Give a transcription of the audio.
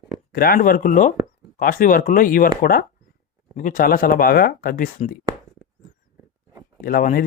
Grand వర్కుల్లో, costly వర్కుల్లో ఈ work కూడా మీకు చాలా చాలా బాగా కనిపిస్తుంది. ఇలా అనేది.